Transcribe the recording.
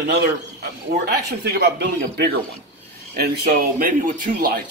Another, we're actually thinking about building a bigger one. And so maybe with two lights.